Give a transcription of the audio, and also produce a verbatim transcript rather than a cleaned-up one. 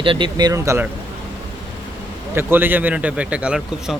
এটা deep maroon colour, এটা কলেজা maroon টাইপের একটা কালার, খুব।